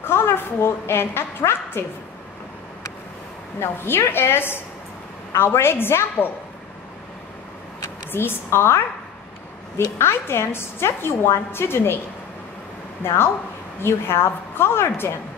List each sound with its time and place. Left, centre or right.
0.0 s a woman's voice: left
3.5 s a woman's voice: left
8.1 s a woman's voice: left
9.9 s a woman's voice: left
13.0 s a woman's voice: left